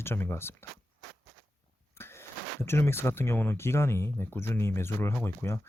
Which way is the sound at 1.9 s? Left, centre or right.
Left.